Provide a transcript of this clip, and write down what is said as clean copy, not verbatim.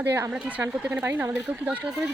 আমরা কি স্নান করতে এখানে পারি না? আমাদেরকেও কি 10 টাকা করে?